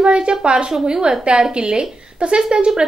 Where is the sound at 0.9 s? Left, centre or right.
Centre.